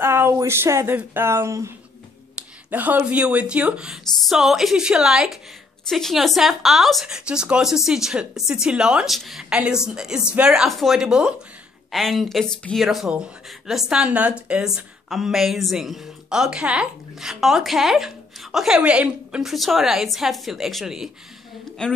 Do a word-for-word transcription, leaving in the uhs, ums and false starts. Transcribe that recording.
I will share the um the whole view with you. So if you feel like taking yourself out, just go to City, City Lounge, and it's, it's very affordable and it's beautiful. The standard is amazing. Okay, okay, okay. We're in, in Pretoria. It's Hatfield actually. And